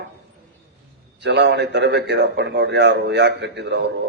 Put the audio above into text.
ಚಲಾವಣೆ ತರಬೇಕಿದೆ. ಅಪ್ಪನಗೌಡ್ರು ಯಾರು, ಯಾಕೆ ಕಟ್ಟಿದ್ರು ಅವರು?